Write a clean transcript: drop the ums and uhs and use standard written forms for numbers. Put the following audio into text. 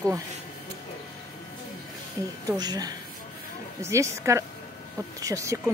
И тоже здесь... Вот сейчас, секунду.